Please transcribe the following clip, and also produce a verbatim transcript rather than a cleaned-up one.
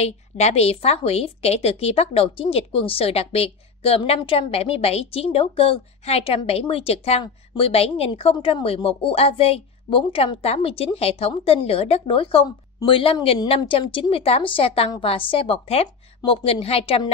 đã bị phá hủy kể từ khi bắt đầu chiến dịch quân sự đặc biệt, gồm năm trăm bảy mươi bảy chiến đấu cơ, hai trăm bảy mươi trực thăng, mười bảy nghìn không trăm mười một u a vê, bốn trăm tám mươi chín hệ thống tên lửa đất đối không, mười lăm nghìn năm trăm chín mươi tám xe tăng và xe bọc thép, một nghìn hai trăm.